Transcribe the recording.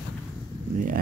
Ni.